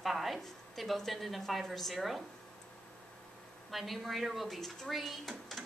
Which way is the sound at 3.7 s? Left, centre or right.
Centre.